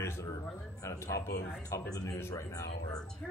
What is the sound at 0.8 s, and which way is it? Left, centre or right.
Speech, left.